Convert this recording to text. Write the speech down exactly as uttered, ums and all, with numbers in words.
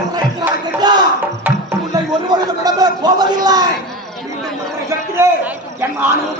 உரைக்கிறாய் ஐயா? உன்னை ஒருவரிடம் விடவே போவதில்லை. மீண்டும் ஒருமுறை கேட்கிறேன், என் ஆணவம்.